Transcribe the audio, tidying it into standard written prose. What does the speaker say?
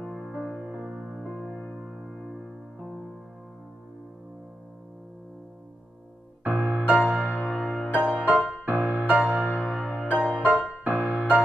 (no speech)